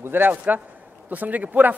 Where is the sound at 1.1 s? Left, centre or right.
Right.